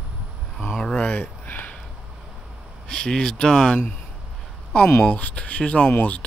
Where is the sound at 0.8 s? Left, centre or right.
Centre.